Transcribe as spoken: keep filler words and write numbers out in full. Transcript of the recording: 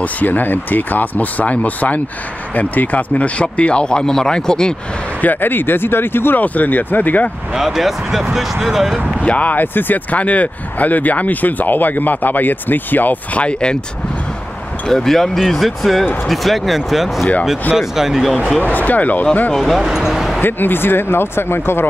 Hier, ne? M T Cars muss sein, muss sein. M T Cars Shop punkt de auch einmal mal reingucken. Ja, Eddie, der sieht da richtig gut aus drin jetzt, ne, Digga? Ja, der ist wieder frisch, ne, Leute? Ja, es ist jetzt keine, also wir haben ihn schön sauber gemacht, aber jetzt nicht hier auf High-End. Wir haben die Sitze, die Flecken entfernt, mit ja, schön. Nassreiniger und so. Sieht geil aus, ne? Hinten, wie sieht der hinten aus? Zeig mal den Kofferraum.